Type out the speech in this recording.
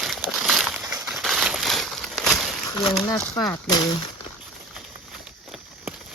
เรียงลาดฟาดเลย